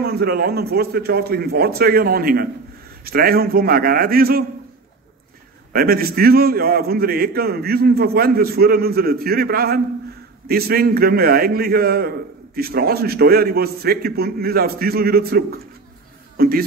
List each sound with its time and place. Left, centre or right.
0.0 s a man's voice: right
5.7 s a man's voice: right